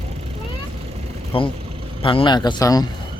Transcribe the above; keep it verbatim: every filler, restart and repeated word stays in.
ของพังหน้ากระสัง